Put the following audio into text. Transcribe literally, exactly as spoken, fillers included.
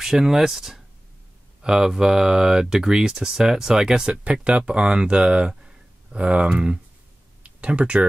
List of uh, degrees to set. So I guess it picked up on the um, temperature.